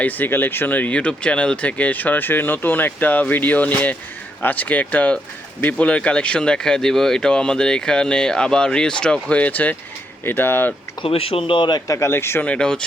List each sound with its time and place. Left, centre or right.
0.0 s speech: left; by 9.3 s centre
9.3 s speech: left
11.9 s speech: left
12.5 s speech: centre